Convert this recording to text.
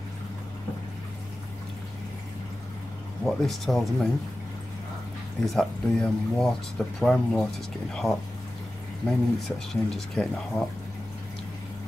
What this tells me is that the prime water is getting hot, main heat exchange is getting hot.